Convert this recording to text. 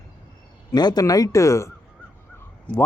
நேற்று நைட்டு.